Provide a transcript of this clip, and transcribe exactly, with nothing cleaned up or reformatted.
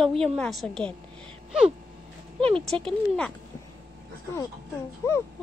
A real mess again. Hmm. Let me take a nap.